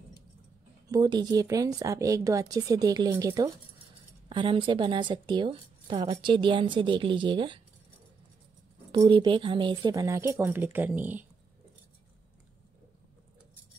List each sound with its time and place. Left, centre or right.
0.8 s a woman's voice: centre
9.0 s speech: centre